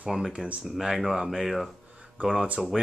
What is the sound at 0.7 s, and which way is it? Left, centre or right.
Speech, centre.